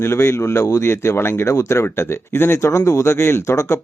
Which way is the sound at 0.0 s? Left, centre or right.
Left.